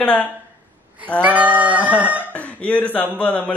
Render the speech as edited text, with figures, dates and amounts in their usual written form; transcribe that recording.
ഈ ഒരു സംഭവം നമ്മൾ.